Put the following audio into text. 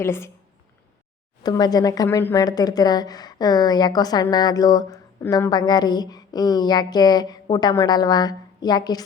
ತಿಳಿಸಿ. ತುಂಬ ಜನ ಕಮೆಂಟ್ ಮಾಡ್ತಿರ್ತೀರ, ಯಾಕೋ ಸಣ್ಣ ಆದ್ಲು ನಮ್ಮ ಬಂಗಾರಿ, ಯಾಕೆ ಊಟ ಮಾಡಲ್ವಾ, ಯಾಕೆ ಇಷ್ಟು.